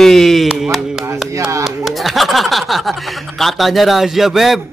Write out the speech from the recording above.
Rahasia. Katanya rahasia, Beb.